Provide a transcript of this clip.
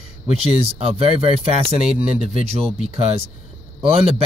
Which is a very, very fascinating individual because on the